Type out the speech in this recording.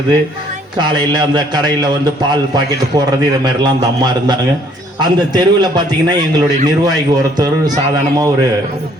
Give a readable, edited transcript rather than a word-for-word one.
காலையில் அந்த கடையில் வந்து பால் பாக்கெட்டு போடுறது, இதை மாதிரிலாம் அந்த அம்மா இருந்தாங்க. அந்த தெருவில் பார்த்தீங்கன்னா எங்களுடைய நிர்வாகி ஒருத்தர் சாதாரணமாக ஒரு